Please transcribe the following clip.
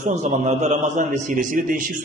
Son zamanlarda Ramazan vesilesiyle değişik